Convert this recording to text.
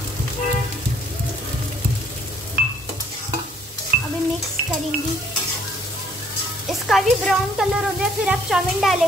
अभी मिक्स करेंगी, इसका भी ब्राउन कलर हो जाए फिर आप चाउमीन डालेंगे।